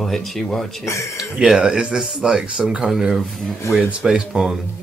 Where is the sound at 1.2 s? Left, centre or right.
Centre.